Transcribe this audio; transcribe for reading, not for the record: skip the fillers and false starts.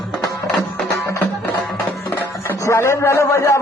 Challenge झालं पाहिजे.